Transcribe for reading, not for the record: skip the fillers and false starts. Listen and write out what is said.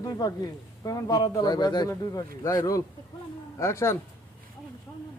দুই পাখি পেমেন্ট বাড়াতে লাগবে, এক দিলে দুই পাখি। যাই, রোল, অ্যাকশন।